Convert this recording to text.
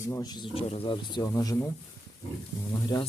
З ночі з вчора, зараз його нажену. Воно грязне.